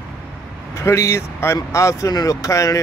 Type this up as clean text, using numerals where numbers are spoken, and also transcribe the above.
Please, I'm asking you to kindly.